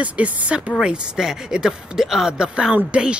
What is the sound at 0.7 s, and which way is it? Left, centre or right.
Speech, centre.